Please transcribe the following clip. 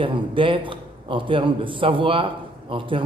Termes d'être, en termes de savoir, en termes.